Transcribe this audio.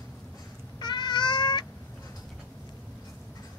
(no speech)